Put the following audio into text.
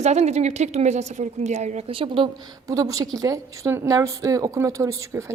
Zaten dediğim gibi tectum mesencephalicum diye ayırıyor arkadaşlar. Bu da bu şekilde. Şuradan nervus oculomotorius çıkıyor falan.